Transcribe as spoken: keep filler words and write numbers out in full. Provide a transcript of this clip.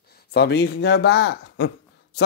Something you can go buy.